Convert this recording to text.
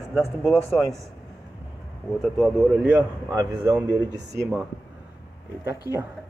Das tubulações. O outro atuador ali, ó, a visão dele de cima, ó. Ele tá aqui, ó.